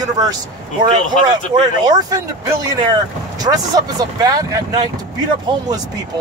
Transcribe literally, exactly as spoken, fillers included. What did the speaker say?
Universe where, a, where, a, where an orphaned billionaire dresses up as a bat at night to beat up homeless people.